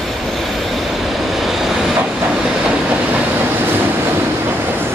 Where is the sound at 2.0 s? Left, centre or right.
Centre.